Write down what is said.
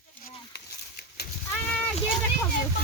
Aa, geride kalıyor.